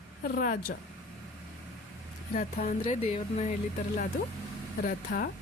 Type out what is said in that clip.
ರಾಜ. ರಥ ಅಂದರೆ ದೇವ್ರನ್ನ ಎಳಿತಾರಲ್ಲ, ಅದು ರಥ.